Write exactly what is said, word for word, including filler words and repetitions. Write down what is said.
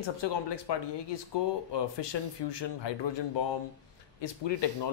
सबसे complex part ये है कि इसको fission, fusion, hydrogen bomb, इस पूरी टेक्नोलॉजी।